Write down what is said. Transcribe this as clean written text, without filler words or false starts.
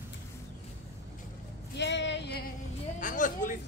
Ye ye ye. Angus boleh.